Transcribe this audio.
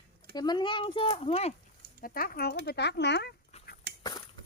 แต่มันแห้งเชื่อห้วยไปตักเอาก็ไปตักนะ